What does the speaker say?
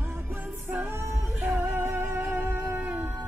沧海。